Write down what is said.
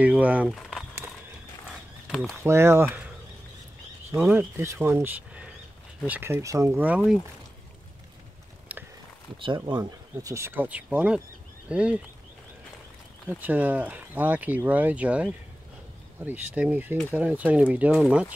Little flower on it. This one's just keeps on growing. What's that one? That's a Scotch bonnet there. That's a Archie Rojo. Bloody stemmy things. They don't seem to be doing much.